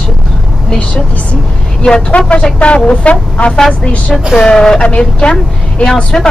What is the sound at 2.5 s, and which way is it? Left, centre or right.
Speech, left.